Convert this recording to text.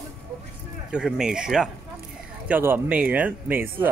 就是美食啊，叫做美人美色。